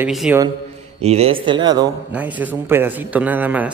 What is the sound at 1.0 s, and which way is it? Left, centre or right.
Speech, right.